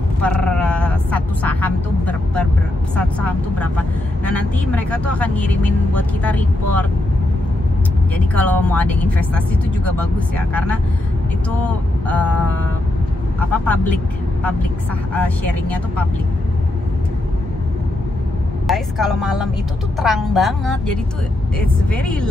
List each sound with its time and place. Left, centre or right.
0.2 s music: centre
3.0 s speech: centre
8.4 s speech: centre
15.1 s speech: centre
18.7 s speech: centre